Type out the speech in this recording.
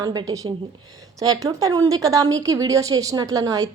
నానబెట్టేసింది. So ఎట్లుంటాను ఉంది కదా మీకు వీడియో చేసినట్లను అయితే.